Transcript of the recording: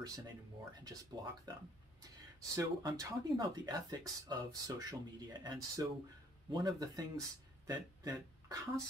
Person anymore and just block them. So I'm talking about the ethics of social media, and so one of the things that